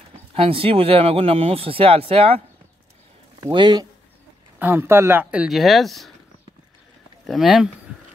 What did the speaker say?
هنسيبه زي ما قلنا من نص ساعة لساعة، وهنطلع الجهاز. تمام.